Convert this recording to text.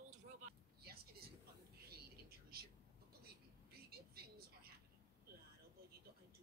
Robot. Yes, it is an unpaid internship, but believe me, big things are happening. Claro, pollito, I do.